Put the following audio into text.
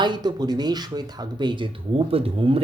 পরিবেশ হয়ে থাকবে, যে ধূপ ধূম্রে।